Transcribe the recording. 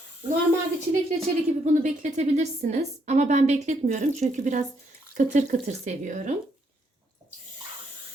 Normalde çilek reçeli gibi bunu bekletebilirsiniz. Ama ben bekletmiyorum çünkü biraz kıtır kıtır seviyorum.